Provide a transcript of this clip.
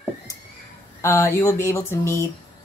You will be able to meet